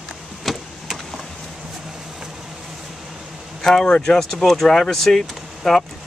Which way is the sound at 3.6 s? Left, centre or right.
Centre.